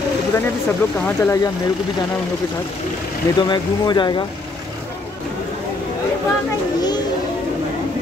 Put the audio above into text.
तो पता नहीं अभी सब लोग कहाँ चला गया, मेरे को भी जाना है उन लोग के साथ, नहीं तो मैं गुम हो जाएगा।